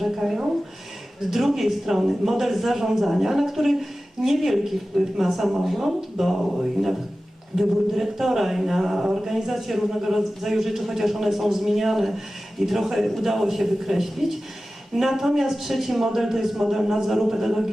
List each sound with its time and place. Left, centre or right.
0.0 s speech: centre